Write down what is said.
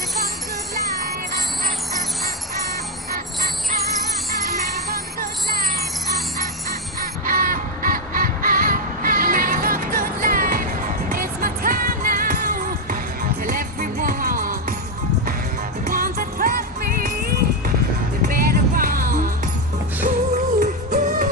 For the good life. I'm ready for the good life. I'm ready for the good life. It's my time now. Tell everyone, the ones that hurt me, they better run. Ooh.